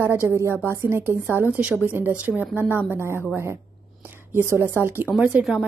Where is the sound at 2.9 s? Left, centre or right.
Right.